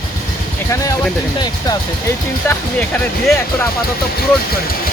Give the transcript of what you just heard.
এখানে আবার তিনটা এক্সট্রা আছে, এই তিনটা আমি এখানে দিয়ে এখন আপাতত পূরণ করি।